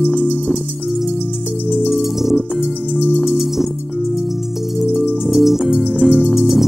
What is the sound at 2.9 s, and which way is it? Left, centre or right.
Music, right.